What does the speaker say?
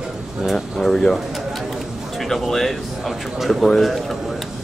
Yeah, there we go. Two double A's. Oh, triple Triple A's. Triple A's.